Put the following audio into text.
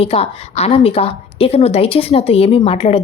అనామిక, ఇక నువ్వు దయచేసి నాతో ఏమీ మాట్లాడద్దు.